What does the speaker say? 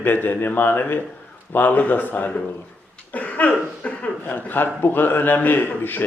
Bedeni, manevi varlığı da salih olur. Yani kalp bu kadar önemli bir şey.